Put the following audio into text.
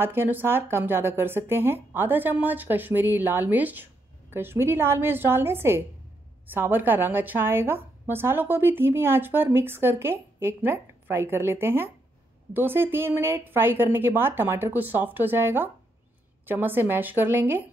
स्वाद के अनुसार कम ज़्यादा कर सकते हैं। आधा चम्मच कश्मीरी लाल मिर्च। कश्मीरी लाल मिर्च डालने से सांभर का रंग अच्छा आएगा। मसालों को भी धीमी आंच पर मिक्स करके 1 मिनट फ्राई कर लेते हैं। 2 से 3 मिनट फ्राई करने के बाद टमाटर कुछ सॉफ्ट हो जाएगा। चम्मच से मैश कर लेंगे।